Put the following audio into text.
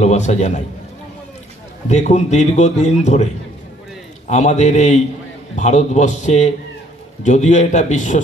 ভালোবাসা জানাই। দেখুন, দীর্ঘদিন ধরে আমাদের এই ভারতবর্ষে, যদিও এটা বিশ্ব